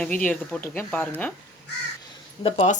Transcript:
Video எடுத்து போட்டிருக்கேன், பாருங்கள். இந்த பாசி.